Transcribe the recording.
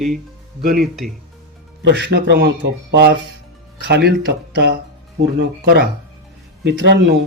गणिते. प्रश्न क्रमांक 5, खालील तक्ता पूर्ण करा. मित्रांनो.